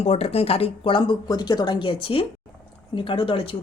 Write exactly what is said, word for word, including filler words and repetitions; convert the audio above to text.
போட்டிருக்கேன். கறி குழம்பு கொதிக்க தொடங்கியாச்சு. இனி கடுகு தாளிச்சு.